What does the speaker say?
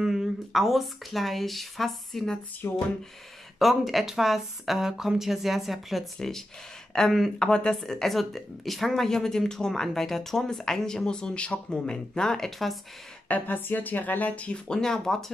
Ausgleich, Faszination. Irgendetwas kommt hier sehr, sehr plötzlich. Aber das, also ich fange mal hier mit dem Turm an, weil der Turm ist eigentlich immer so ein Schockmoment, ne? Etwas passiert hier relativ unerwartet.